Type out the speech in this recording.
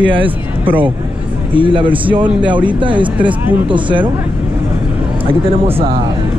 Es Pro y la versión de ahorita es 3.0. Aquí tenemos a